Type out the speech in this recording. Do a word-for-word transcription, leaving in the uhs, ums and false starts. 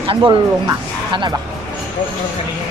ชั้นบนโรงหนังชั้นไหนปะ